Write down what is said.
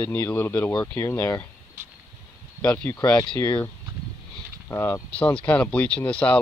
Did need a little bit of work here and there. Got a few cracks here. Sun's kind of bleaching this out.